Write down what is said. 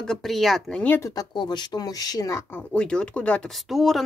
Благоприятно. Нету такого, что мужчина уйдет куда-то в сторону.